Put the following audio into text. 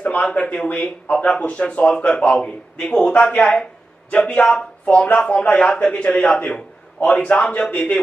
इस्तेमाल करते हुए अपना क्वेश्चन सॉल्व कर पाओगे। देखो होता क्या है, जब भी आप फॉर्मूला याद करके चले जाते हो और एग्जाम जब देते हो।